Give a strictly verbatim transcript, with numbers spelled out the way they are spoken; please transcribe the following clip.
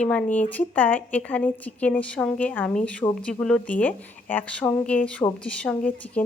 কিমা নিয়েছি, তাই এখানে চিকেনের সঙ্গে আমি সবজিগুলো দিয়ে একসঙ্গে সবজির সঙ্গে চিকেন।